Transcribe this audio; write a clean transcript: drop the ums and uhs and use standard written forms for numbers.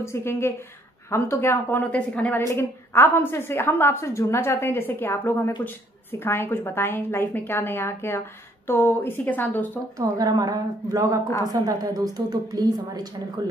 सीखेंगे। हम तो क्या, कौन होते हैं सिखाने वाले, लेकिन आप हमसे, हम आपसे जुड़ना चाहते हैं, जैसे कि आप लोग हमें कुछ सिखाएं, कुछ बताएं लाइफ में क्या नया क्या। तो इसी के साथ दोस्तों, तो अगर हमारा ब्लॉग आपको पसंद आता है दोस्तों तो प्लीज़ हमारे चैनल को।